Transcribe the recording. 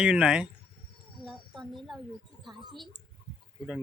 อยู่ไหน แล้วตอนนี้เราอยู่ที่ผาฮิ พูดดัง